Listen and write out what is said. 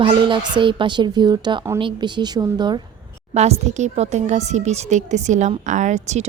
ভালোই লাগছে, এই পাশের ভিউটা অনেক বেশি সুন্দর। বাস থেকেই পতেঙ্গা সি বিচ দেখতেছিলাম আর।